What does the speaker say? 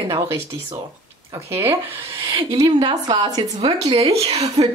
Genau richtig so. Okay? Ihr Lieben, das war es jetzt wirklich für